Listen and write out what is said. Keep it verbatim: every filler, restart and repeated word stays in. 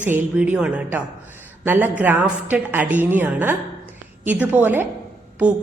Sale video ആണ് കേട്ടോ. നല്ല ഗ്രാഫ്റ്റഡ് അഡീനിയാണ്. ഇതുപോലെ.